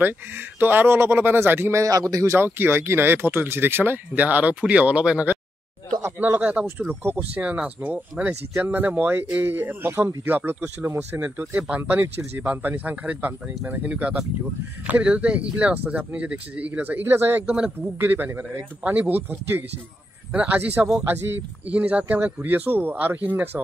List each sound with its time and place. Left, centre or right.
0.6 s speech: right
1.8 s speech: right
2.3 s speech: right
6.0 s speech: right
6.4 s speech: centre
17.5 s speech: centre
17.9 s speech: right